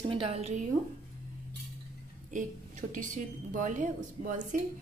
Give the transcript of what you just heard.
इसमें डाल रही हूँ एक छोटी सी बॉल है, उस बॉल से।